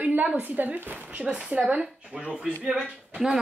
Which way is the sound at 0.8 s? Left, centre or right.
Right.